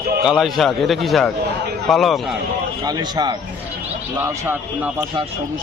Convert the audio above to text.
কালাই শাক, এটা কি শাক? পালং। কালি শাক, লাল শাক, নাপা শাক, সবুজ।